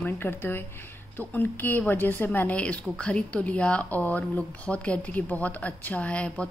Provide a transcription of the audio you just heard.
करते हुए, तो उनके वजह से मैंने इसको ख़रीद तो लिया और वो लोग बहुत कहते कि बहुत अच्छा है, बहुत।